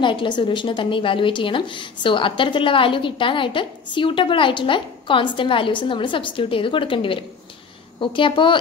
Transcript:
ആയിട്ടുള്ള സൊല്യൂഷനെ തന്നെ ഇവാലുവേറ്റ് ചെയ്യണം. സോ അത്തരത്തിലുള്ള വാല്യൂ കിട്ടാനായിട്ട് സ്യൂട്ടബിൾ ആയിട്ടുള്ള കോൺസ്റ്റന്റ് വാല്യൂസ് നമ്മൾ സബ്സ്റ്റിറ്റ്യൂട്ട് ചെയ്ത് കൊടുക്കേണ്ടി വരും. ഓക്കെ, അപ്പോൾ